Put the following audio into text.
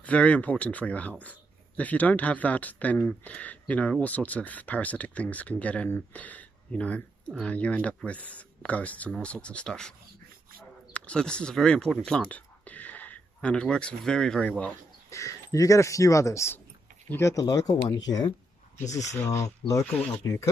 Very important for your health. If you don't have that, then, you know, all sorts of parasitic things can get in, you know, you end up with ghosts and all sorts of stuff. So this is a very important plant, and it works very, very well. You get a few others. You get the local one here. This is our local Albuca.